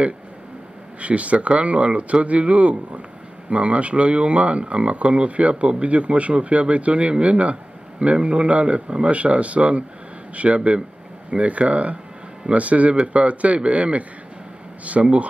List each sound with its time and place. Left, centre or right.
1.0 s speech: right
14.9 s speech: right